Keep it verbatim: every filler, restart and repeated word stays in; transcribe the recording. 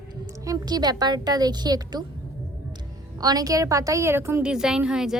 কি ব্যাপারটা দেখি একটু। অনেকের পাতাই এরকম ডিজাইন হয়ে যায়।